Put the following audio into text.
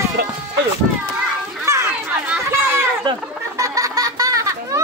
자.